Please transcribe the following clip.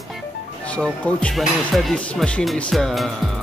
So Coach Vanessa, this machine is